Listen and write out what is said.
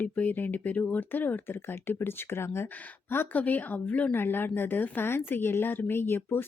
போய் 2 பேரும் ஒருத்தர் ஒருத்தர் கட்டி பிடிச்சிக்கிறாங்க. பார்க்கவே அவ்வளோ நல்லா இருந்தது. ஃபேன்ஸ் எல்லாருமே எப்போ